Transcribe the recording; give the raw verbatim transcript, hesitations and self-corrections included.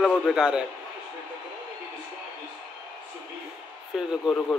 बहुत बेकार है। फिर रुको रुको।